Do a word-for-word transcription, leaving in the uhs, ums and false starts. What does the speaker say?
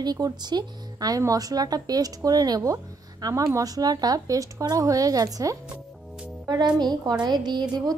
করছি। আমি মশলাটা পেস্ট করে নেব। আমার মশলাটা পেস্ট করা হয়ে গেছে। এবার আমি কড়াইয়ে দিয়ে দেব।